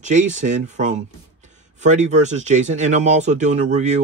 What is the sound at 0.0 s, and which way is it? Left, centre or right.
Speech, centre.